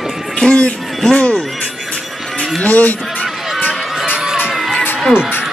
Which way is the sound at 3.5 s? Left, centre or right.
Left.